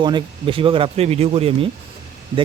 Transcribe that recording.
অনেক বেশিরভাগ রাত্রে ভিডিও করি আমি।